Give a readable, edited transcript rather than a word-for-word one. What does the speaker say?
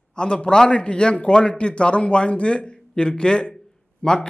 அந்த ப்ராடக்ட் ஏன் குவாலிட்டி தரம் வாய்ந்து இருக்குது? மக்கள்.